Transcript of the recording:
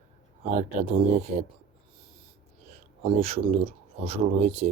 আর একটা ধনিয়া ক্ষেত, অনেক সুন্দর ফসল হয়েছে।